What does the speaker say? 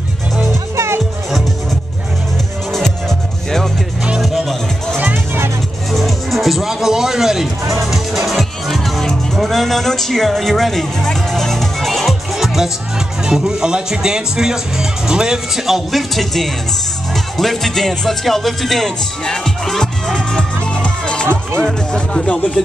Okay. Okay. Nobody. Is Rocco Lori ready? Oh, no, no, no cheer. Are you ready? Let's. Electric Dance Studios. Live to Dance. Live to Dance. Let's go. Live to Dance. No, Live to